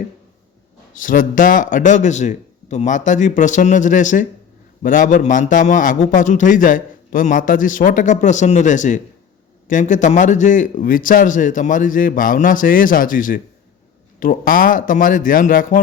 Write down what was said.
શ્રદ્ધા અડગ છે તો માતાજી પ્રસન્ન જ રહેશે, બરાબર? માનતામાં આગું પાછું થઈ જાય તો માતાજી 100% પ્રસન્ન રહેશે, કેમ કે તમારી જે વિચાર છે, તમારી જે ભાવના છે એ સાચી છે. તો આ તમારે ધ્યાન રાખવાનું.